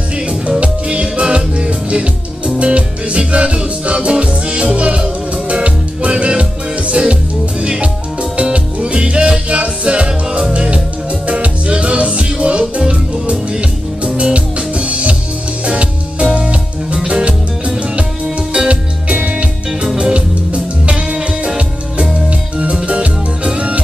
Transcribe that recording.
Qui m'a. Musique la douce dans mon siwo. Moi-même, moi c'est fourmi. Fourmi déjà sermenté. C'est dans siwo pour mourir.